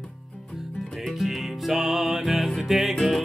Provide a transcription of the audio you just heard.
The day keeps on as the day goes.